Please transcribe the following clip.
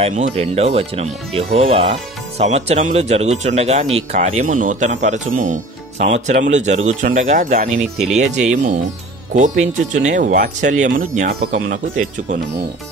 2వ వచనము. యెహోవా, సంవత్సరములు జరుగుచుండగా నీ కార్యము నూతనపరచుము, సంవత్సరములు జరుగుచుండగా దానిని తెలియజేయుము, కోపించుచునే వాత్సల్యమును జ్ఞాపకమునకు తెచ్చుకొనుము.